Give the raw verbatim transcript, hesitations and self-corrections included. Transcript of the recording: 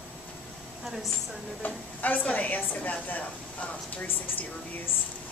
That is another. I was gonna ask about the um, three sixty reviews.